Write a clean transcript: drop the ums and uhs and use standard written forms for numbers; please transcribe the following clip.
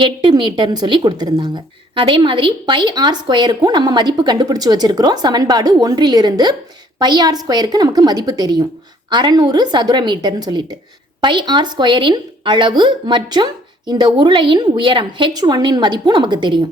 8 மீட்டர்னு சொல்லி கொடுத்துருந்தாங்க. அதே மாதிரி பை ஆர் ஸ்கொயருக்கும் நம்ம மதிப்பு கண்டுபிடிச்சி வச்சிருக்கிறோம். சமன்பாடு 1இலிருந்து பை ஆர் ஸ்கொயருக்கு நமக்கு மதிப்பு தெரியும், 600 சதுர மீட்டர்னு சொல்லிட்டு. பை ஆர் ஸ்கொயரின் அளவு மற்றும் இந்த உருளையின் உயரம் h1இன் மதிப்பும் நமக்கு தெரியும்.